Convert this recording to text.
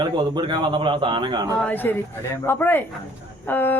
കൊതുമ്പെടുക്കാൻ വന്നപ്പോഴാണ് സാധനം കാണുന്നത്. ആ ശരി. അപ്പോഴേ.